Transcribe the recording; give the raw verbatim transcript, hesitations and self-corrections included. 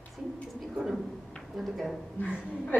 ¿Sí? ¿Te explico o no? No te queda.